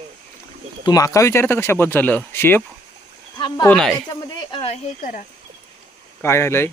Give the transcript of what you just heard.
तू माका विचारता कशा बस झालं? शेफ थांबा, कोण आहे? त्याच्यामध्ये हे करा. काय आलंय?